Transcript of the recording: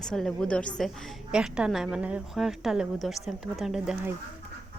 লেবু ধরছে, একটা নাই মানে কয়েকটা লেবু ধরছে। আমি তোমাদের দেখাই।